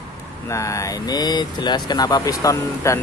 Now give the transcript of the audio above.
Nah, ini jelas kenapa piston dan